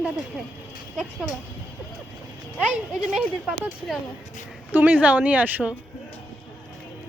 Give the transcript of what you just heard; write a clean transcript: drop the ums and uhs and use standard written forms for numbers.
দেখে টেক্সলা। এই যে মেহেদির পাতা ছিড়ানো। তুমি যাও, নিয়ে আসো।